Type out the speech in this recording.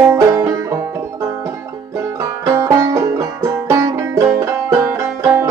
(no speech)